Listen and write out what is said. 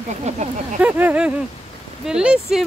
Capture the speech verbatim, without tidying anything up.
Bellissimo.